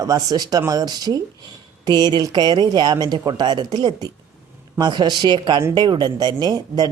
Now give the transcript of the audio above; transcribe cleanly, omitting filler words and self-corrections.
വസിഷ്ഠ മഹർഷി തേരിൽ കയറി രാമന്റെ കൊട്ടാരത്തിലെത്തി. മഹർഷിയെ കണ്ടയുടൻ തന്നെ.